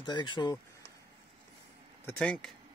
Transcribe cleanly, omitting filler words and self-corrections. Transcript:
The tank.